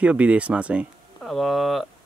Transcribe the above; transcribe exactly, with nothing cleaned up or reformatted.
थियो विदेशमा चाहिँ? अब।